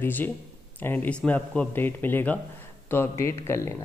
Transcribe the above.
दीजिए एंड इसमें आपको अपडेट मिलेगा तो अपडेट कर लेना।